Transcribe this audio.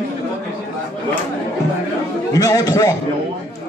Numéro 3.